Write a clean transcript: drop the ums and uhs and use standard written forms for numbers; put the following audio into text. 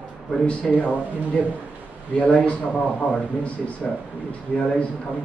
When we say our in-depth realization of our heart, means it's realization coming.